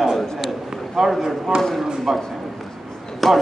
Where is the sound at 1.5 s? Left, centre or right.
Right.